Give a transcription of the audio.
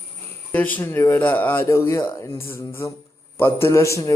ലക്ഷം രൂപയുടെ ആരോഗ്യ ഇൻഷുറൻസും 10 ലക്ഷം.